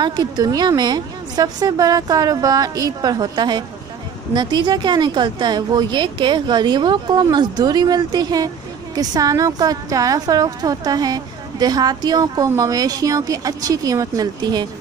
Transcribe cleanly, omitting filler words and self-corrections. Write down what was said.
की दुनिया में सबसे बड़ा कारोबार ईद पर होता है। नतीजा क्या निकलता है? वो ये कि गरीबों को मजदूरी मिलती है, किसानों का चारा फ़रोख्त होता है, देहातियों को मवेशियों की अच्छी कीमत मिलती है।